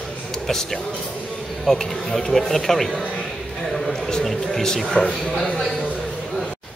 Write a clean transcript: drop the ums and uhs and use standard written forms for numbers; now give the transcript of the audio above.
Pastel. Okay, now to wait for the curry. Listening to PC Pro.